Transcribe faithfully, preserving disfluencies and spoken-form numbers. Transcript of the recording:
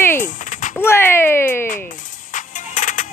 Play!